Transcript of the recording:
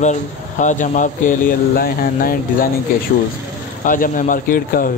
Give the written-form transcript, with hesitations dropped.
आज हम आपके लिए लाए हैं नए डिज़ाइनिंग के शूज़। आज हमने मार्केट का।